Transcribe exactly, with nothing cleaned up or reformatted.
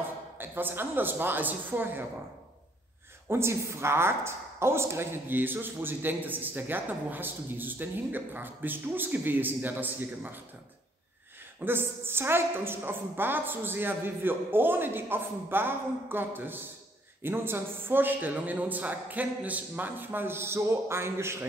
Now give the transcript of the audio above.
Etwas anders war, als sie vorher war. Und sie fragt ausgerechnet Jesus, wo sie denkt, das ist der Gärtner, wo hast du Jesus denn hingebracht? Bist du es gewesen, der das hier gemacht hat? Und das zeigt uns und offenbart so sehr, wie wir ohne die Offenbarung Gottes in unseren Vorstellungen, in unserer Erkenntnis manchmal so eingeschränkt